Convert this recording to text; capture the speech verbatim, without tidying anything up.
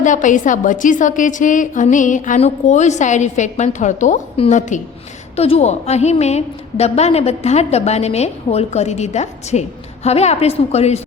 બધા પૈસા બચી શકે છે અને આનો કોઈ સાઈડ ઇફેક્ટ પણ થતો નથી. તો જુઓ, અહીં મેં ડબ્બાને, બધા જ ડબ્બાને મેં હોલ કરી દીધા છે. હવે આપણે શું કરીશું?